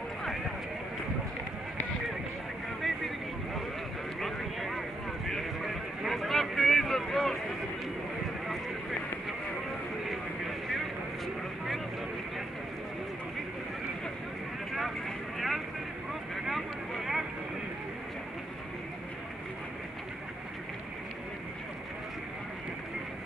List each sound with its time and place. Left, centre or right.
4.2 s vehicle: centre
5.3 s a sound: centre
10.0 s vehicle: centre
14.7 s vehicle: centre